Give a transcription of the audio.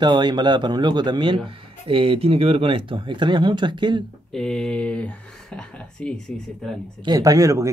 Ahí en Balada para un Loco también. Tiene que ver con esto. ¿Extrañas mucho a Esquel? Sí, se extraña. El pañuelo, porque